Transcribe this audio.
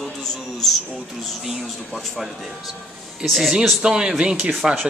Todos os outros vinhos do portfólio deles. Esses vinhos vêm em que faixa?